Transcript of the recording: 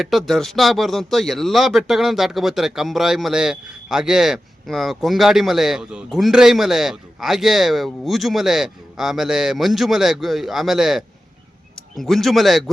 ಬೆಟ್ಟ ದರ್ಶನ ಆಗಬಾರ್ದು ಅಂತ ಎಲ್ಲ ಬೆಟ್ಟಗಳನ್ನು ದಾಟ್ಕೊ ಬರ್ತಾರೆ. ಕಂಬ್ರಾಯಿ ಮಲೆ, ಹಾಗೆ ಕೊಂಗಾಡಿ ಮಲೆ, ಗುಂಡ್ರೈ ಮಲೆ, ಹಾಗೆ ಊಜುಮಲೆ, ಆಮೇಲೆ ಮಂಜುಮಲೆ, ಆಮೇಲೆ ಗುಂಜುಮಲೆ.